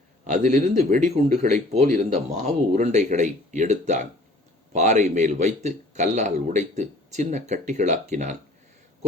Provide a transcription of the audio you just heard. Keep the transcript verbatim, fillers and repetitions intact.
அதிலிருந்து வெடிகுண்டுகளைப் போல் இருந்த மாவு உருண்டைகளை எடுத்தான். பாறை மேல் வைத்து கல்லால் உடைத்து சின்ன கட்டிகளாக்கினான்.